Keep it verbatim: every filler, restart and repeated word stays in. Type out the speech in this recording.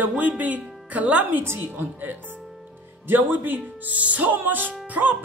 There will be calamity on earth. There will be so much problem.